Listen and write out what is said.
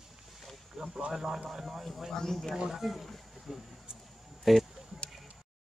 เกือบร้อยร้อยร้อยร้อยไม่มีเบียร์ ติด